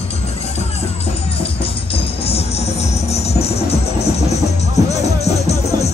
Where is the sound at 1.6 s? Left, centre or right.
Centre.